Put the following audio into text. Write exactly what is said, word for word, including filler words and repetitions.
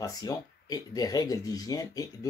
Patient et des règles d'hygiène et de.